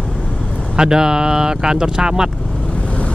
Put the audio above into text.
Ada kantor camat.